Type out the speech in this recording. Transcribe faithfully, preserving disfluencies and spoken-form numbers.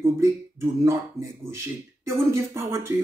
République do not negotiate. They won't give power to you.